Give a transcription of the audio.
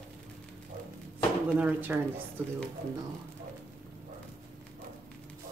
So I'm gonna return this to the oven now.